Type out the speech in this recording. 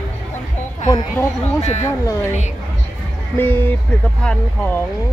คนโคกค่ะ คนครกโอ้สุดยอดเลย มีผลิตภัณฑ์ของ